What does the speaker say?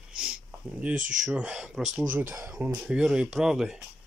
Надеюсь, еще прослужит он верой и правдой.